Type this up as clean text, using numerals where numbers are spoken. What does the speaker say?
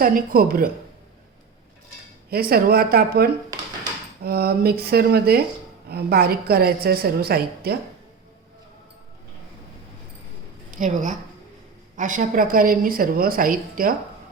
आणि खोबरं हे सर्व आता आपण मिक्सरमध्ये बारीक करायचं आहे सर्व साहित्य. हे बघा, अशा प्रकारे मी सर्व साहित्य.